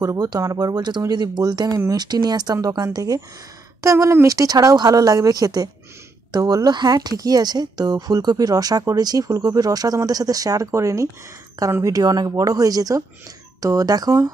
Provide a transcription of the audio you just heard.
করব। তো আমার বর বলছে তুমি যদি বলতে আমি মিষ্টি নিয়ে আসতাম দোকান থেকে। তো আমি বললাম মিষ্টি ছাড়াও ভালো লাগবে খেতে। তো বললো হ্যাঁ ঠিকই আছে। তো ফুলকপির রসা করেছি, ফুলকপির রসা তোমাদের সাথে শেয়ার করিনি কারণ ভিডিও অনেক বড় হয়ে যেত। তো দেখো।